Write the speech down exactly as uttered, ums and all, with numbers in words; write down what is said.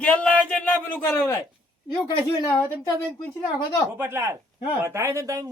ઘેર લાવે છે ના પેલું કરાવરાય. એવું કશું ના હોય, તમે ત્યાં જઈને પૂછી નાખો તો. પોપટલાલ, હા. બધાય ને તમે.